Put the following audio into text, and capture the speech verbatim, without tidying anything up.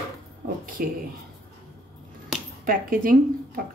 Okay, packaging.